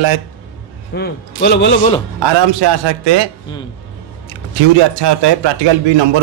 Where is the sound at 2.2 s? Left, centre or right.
Right.